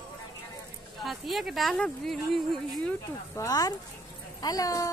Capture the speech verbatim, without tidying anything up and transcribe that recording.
हथिया के डालब यूट्यूब पर। हेलो।